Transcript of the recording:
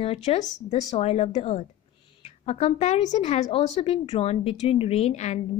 Nurtures the soil of the earth. A comparison has also been drawn between rain and